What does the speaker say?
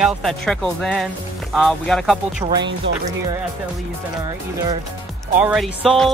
Else that trickles in. We got a couple Terrains over here, SLEs that are either already sold.